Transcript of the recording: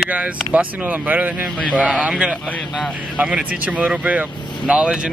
You guys, Basti knows I'm better than him, but I'm gonna teach him a little bit of knowledge.